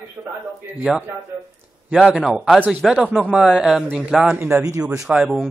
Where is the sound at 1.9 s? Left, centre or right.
Centre.